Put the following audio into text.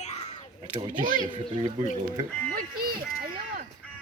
Это водище, это не буйвол. Быки, алло.